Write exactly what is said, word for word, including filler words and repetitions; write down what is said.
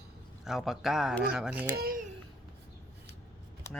อัลปาก้านะครับ อันนี้